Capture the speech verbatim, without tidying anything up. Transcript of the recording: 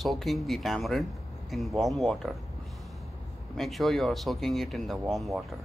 Soaking the tamarind in warm water. Make sure you are soaking it in the warm water.